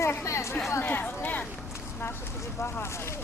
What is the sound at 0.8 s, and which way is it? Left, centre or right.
Speech, left.